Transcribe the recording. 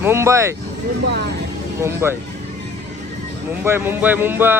Mumbai Mumbai Mumbai Mumbai Mumbai.